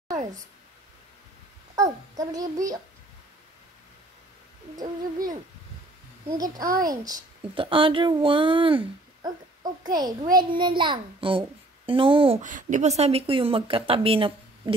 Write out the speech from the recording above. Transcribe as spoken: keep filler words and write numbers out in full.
Stars. Oh, W blue. W blue. And get orange. The other one. Okay, okay, red na lang. Oh, no. Di ba sabi ko yung magkatabi na?